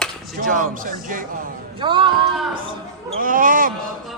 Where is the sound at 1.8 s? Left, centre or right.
Right.